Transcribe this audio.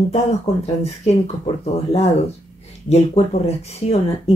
Untados con transgénicos por todos lados, y el cuerpo reacciona.